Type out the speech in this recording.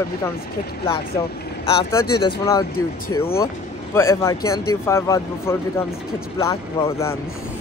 It becomes pitch black. So after I do this one, I'll do 2. But if I can't do 5 rods before it becomes pitch black, well then.